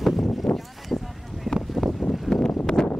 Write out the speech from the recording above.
Yana is on her way over to.